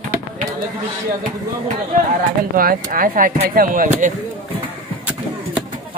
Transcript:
আর রাখেন তো, আয় খাইতাম আগে।